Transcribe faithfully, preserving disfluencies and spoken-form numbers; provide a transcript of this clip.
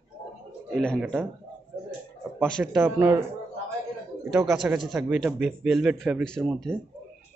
এই লেহেঙ্গাটা। আর পাশেরটা আপনার এটাও কাছাকাছি থাকবে, এটা ভেলভেট ফ্যাব্রিক্সের মধ্যে।